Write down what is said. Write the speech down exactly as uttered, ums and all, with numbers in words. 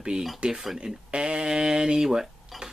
Be different in any way.